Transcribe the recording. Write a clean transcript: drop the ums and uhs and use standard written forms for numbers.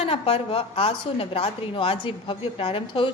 પર્વ આસો નવરાત્રીનો આજે ભવ્ય પ્રારંભ થયો.